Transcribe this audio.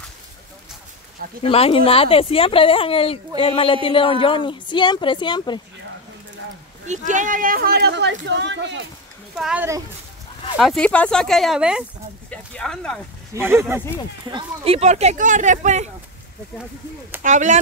Imagínate, siempre dejan el maletín de don Johnny. Siempre, siempre. ¿Y quién ha dejado los bolsones? Padre. Así pasó aquella vez. Aquí andan. ¿Y por qué corre, pues? Hablando.